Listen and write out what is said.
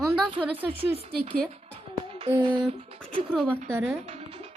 Ondan sonra ise şu üstteki küçük robotları.